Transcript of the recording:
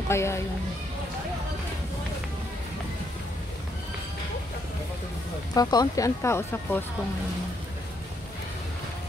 Kaya yun. Kakaunti ang tao sa Costco ngayon.